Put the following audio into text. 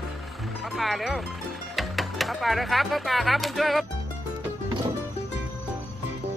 เข้าป่าเร็ว เข้าป่าเลยครับเข้าป่าครับคุณช่วยครับ